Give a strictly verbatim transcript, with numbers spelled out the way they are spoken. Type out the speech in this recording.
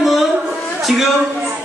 지금.